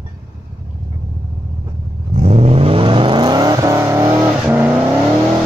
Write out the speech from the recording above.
(no speech)